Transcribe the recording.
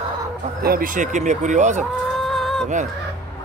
Tem uma bichinha aqui meio curiosa, tá vendo?